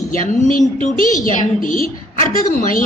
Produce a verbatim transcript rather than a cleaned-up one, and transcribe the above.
M into D M D. அடுத்தது.